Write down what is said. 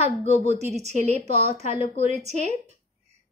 ভাগ্যবতীর ছেলে পথ আলো করেছে।